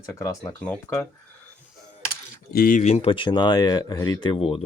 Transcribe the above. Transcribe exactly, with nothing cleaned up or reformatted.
Це красна кнопка. І він починає гріти воду.